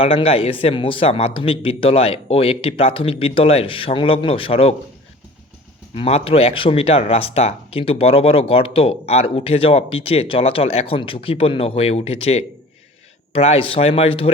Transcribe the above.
Baladanga SM মুসা মাধ্যমিক বিদ্যালয় ও একটি প্রাথমিক বিদ্যালয়ের সংলগ্ন সড়ক। মাত্র ১০০ মিটার রাস্তা, কিন্তু বড় বড় গর্ত আর উঠে যাওয়া পিচে চলাচল এখন ঝুঁকিপূর্ণ হয়ে উঠেছে। প্রায় ৬ মাস ধরে।